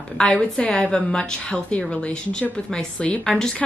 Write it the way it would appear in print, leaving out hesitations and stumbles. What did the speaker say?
I would say I have a much healthier relationship with my sleep. I'm just kind